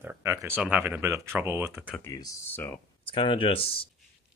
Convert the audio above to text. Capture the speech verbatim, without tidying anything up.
Okay, so I'm having a bit of trouble with the cookies, so it's kind of just.